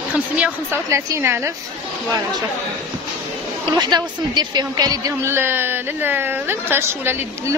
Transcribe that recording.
535 الف. Voilà شوف كل وحده واش دير فيهم، كاين اللي يديرهم للقش ولا اللي.